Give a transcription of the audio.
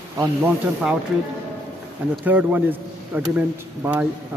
on long-term power trade. And the third one is agreement by